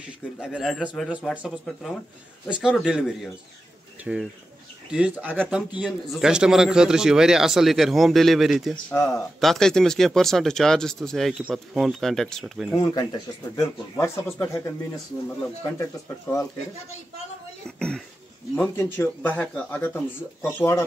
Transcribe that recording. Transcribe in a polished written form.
کوٗشِش کٔرِتھ، اگر ایڈرَس ویڈرَس وَٹسَپَس پٮ۪ٹھ ترٛاوَن، أسۍ کَرو ڈیٚلؤری حظ۔ ٹھیٖک۔ تیٖژ اگر تِم تہِ یِن 2-4 کسٹمرن خٲطرٕ چھِ یہِ واریاہ اَصٕل، یہِ کَرِ ہوم ڈیٚلِؤری تہِ۔ آ۔ تَتھ کھسہِ تٔمِس کینٛہہ پٔرسَنٛٹ چارجِز تہٕ سُہ ہیٚکہِ پَتہٕ فون کَنٹیکٹَس پٮ۪ٹھ ؤنِتھ۔ فون کَنٹیکٹَس پٮ۪ٹھ، بِلکُل۔ وَٹسَپَس پٮ۪ٹھ ہٮ۪کَن میٛٲنِس، مطلب، کَنٹیکٹَس پٮ۪ٹھ کال کٔرِتھ۔ مُمکِن چھُ بہٕ ہٮ۪کہٕ، اگر تِم کۄپوارہ۔